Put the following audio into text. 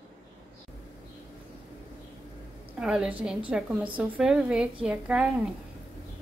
Olha, gente, já começou a ferver aqui a carne.